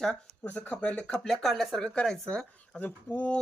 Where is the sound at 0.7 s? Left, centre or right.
Left.